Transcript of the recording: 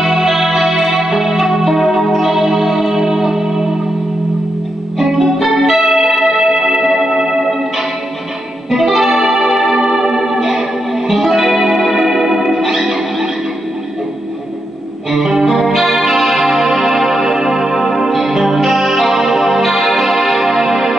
(no speech)